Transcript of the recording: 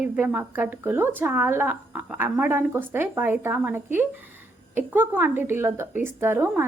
ఇవే మక్కటుకులు చాలా అమ్మడానికి వస్తాయి. బయట మనకి ఎక్కువ క్వాంటిటీలో ఇస్తారు.